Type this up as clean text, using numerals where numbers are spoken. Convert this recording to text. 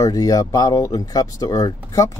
Or the bottle and cup store, or cup.